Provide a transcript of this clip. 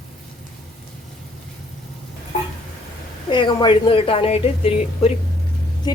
വേഗം വഴുന്ന് കിട്ടാനായിട്ട് ഒരു ഇത്തിരി.